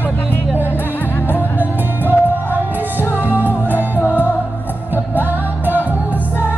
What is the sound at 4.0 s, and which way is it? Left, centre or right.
Music, left.